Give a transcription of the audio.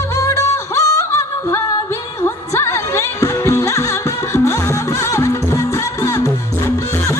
बुढो हो अनुभवी हुन्छ रे।